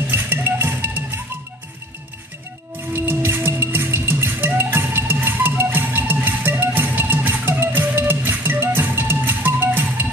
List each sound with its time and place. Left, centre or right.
0.0 s music: right
2.9 s music: right